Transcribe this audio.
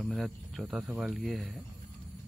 मेरा चौथा सवाल ये है।